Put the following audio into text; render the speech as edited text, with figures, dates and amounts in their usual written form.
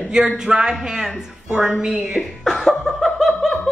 Your dry hands for me.